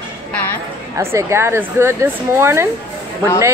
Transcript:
Huh? I said God is good this morning. With